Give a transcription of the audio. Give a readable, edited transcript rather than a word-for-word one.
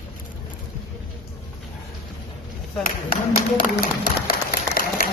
Asante.